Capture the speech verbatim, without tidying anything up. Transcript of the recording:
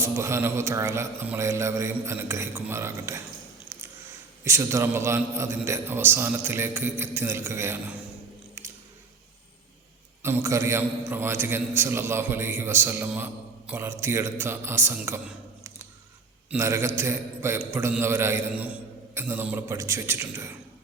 സുബ്ഹാനഹു തആല നമ്മളെ എല്ലാവരെയും അനുഗ്രഹിക്കുമാറാകട്ടെ. വിശുദ്ധ റമദാൻ അതിന്റെ അവസാനത്തിലേക്ക് എത്തി നിൽക്കുകയാണ്. നമുക്കറിയാം, പ്രവാചകൻ സല്ലല്ലാഹു അലൈഹി വസല്ലമ വളർത്തിയെടുത്ത ആ സംഘം നരകത്തെ ഭയപ്പെടുന്നവരായിരുന്നു എന്ന് നമ്മൾ പഠിച്ചു വച്ചിട്ടുണ്ട്.